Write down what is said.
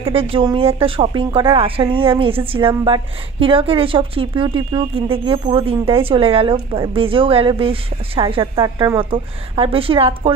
মার্কেটে জমিয়ে একটা শপিং করার আশা নিয়ে আমি এসেছিলাম, বাট হিরকের এসব চিপিউ টিপিউ কিনতে গিয়ে পুরো দিনটাই চলে গেল, বেজেও গেল বেশ 7:30 8টার মতো। আর বেশি রাত।